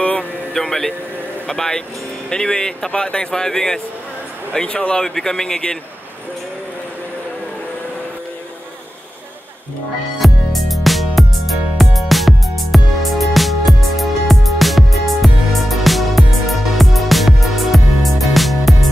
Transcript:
Jom balik. Bye bye. Anyway, Tapak, thanks for having us. InsyaAllah we'll be coming again.